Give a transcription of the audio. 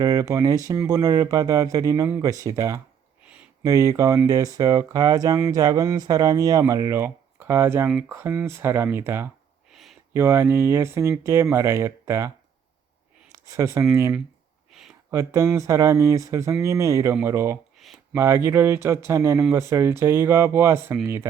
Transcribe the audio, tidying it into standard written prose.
보내신 분을 받아들이는 것이다. 너희 가운데서 가장 작은 사람이야말로 가장 큰 사람이다. 요한이 예수님께 말하였다. 스승님, 어떤 사람이 스승님의 이름으로 마귀를 쫓아내는 것을 저희가 보았습니다.